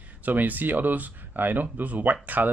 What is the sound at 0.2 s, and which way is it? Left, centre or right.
Speech, right.